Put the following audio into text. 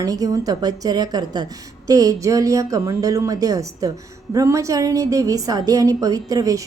पाणी घेऊन तपश्चर्या करतात. ते जल या कमंडलूमध्ये असतं. ब्रह्मचारिणी देवी साधे आणि पवित्र वेश.